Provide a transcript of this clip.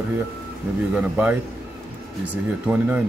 Here. Maybe you're gonna buy it. You see here, 29.